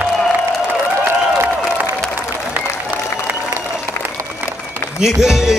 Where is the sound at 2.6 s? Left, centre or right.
Right.